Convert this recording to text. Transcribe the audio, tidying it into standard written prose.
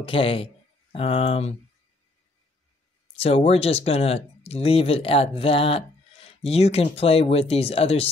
Okay, so we're just going to leave it at that. You can play with these other